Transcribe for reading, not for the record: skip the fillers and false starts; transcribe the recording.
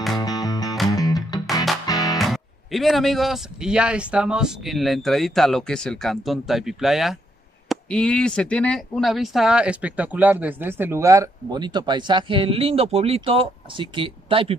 Y bien amigos, ya estamos en la entradita a lo que es el cantón Taypiplaya. Y se tiene una vista espectacular desde este lugar, bonito paisaje, lindo pueblito. Así que Taypi.